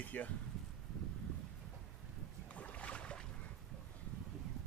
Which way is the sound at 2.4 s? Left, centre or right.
Left.